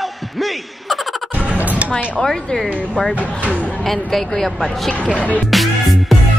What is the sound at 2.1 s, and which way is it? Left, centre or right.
Speech, centre.